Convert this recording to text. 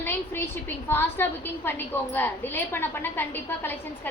Nine free shipping. ஃபாஸ்ட்டாக booking பண்ணிக்கோங்க. Delay பண்ண பண்ண கண்டிப்பாக கலெக்ஷன்ஸ்.